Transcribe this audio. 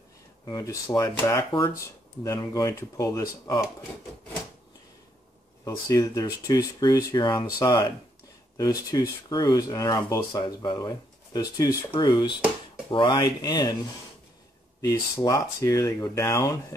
I'm going to slide backwards, then I'm going to pull this up. You'll see that there's two screws here on the side. Those two screws, and they're on both sides by the way, those two screws ride in these slots here. They go down.